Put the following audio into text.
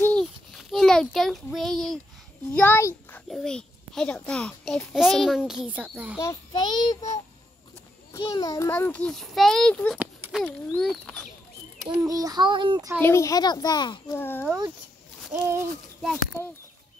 You know, don't really like. Louis, head up there. There's some monkeys up there. Their favourite, you know, monkeys' favourite food in the whole entire Louis, head up there. World is their favourite.